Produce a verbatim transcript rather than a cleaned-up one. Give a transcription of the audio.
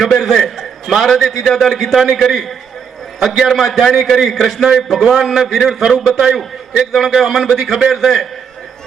ખબર છે. મહારાજે ત્રીજા દાડ ગીતાની કરી, અગિયારમાં અધ્યાયની કરી, કૃષ્ણએ ભગવાનને વીર સ્વરૂપ બતાવ્યું. એક જણો કે અમન બધી ખબર છે.